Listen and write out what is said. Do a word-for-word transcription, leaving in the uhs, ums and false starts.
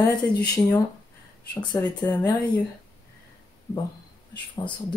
À la tête du chignon, je sens que ça va être merveilleux. Bon, je ferai en sorte de